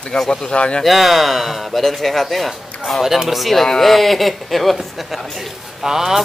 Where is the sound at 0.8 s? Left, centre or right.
Centre.